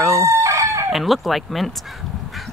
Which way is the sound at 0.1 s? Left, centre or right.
Right.